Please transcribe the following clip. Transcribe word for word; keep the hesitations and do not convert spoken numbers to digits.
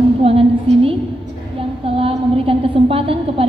Ruangan di sini yang telah memberikan kesempatan kepada.